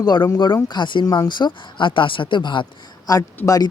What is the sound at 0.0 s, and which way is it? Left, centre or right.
Speech, left.